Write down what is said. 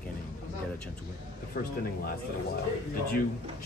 Inning and get a chance to win. The first inning lasted a while. Did you